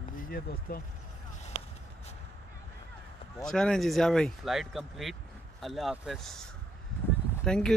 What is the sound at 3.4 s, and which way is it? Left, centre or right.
Speech, centre.